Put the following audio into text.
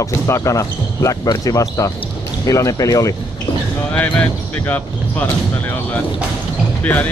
Takana Blackbirdsin vastaan. Millainen peli oli? No ei me mikään paras peli ollut. Pieni.